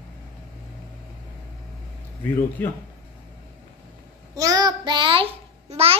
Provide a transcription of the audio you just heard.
Virou aqui, ó. Não, bye. Bye.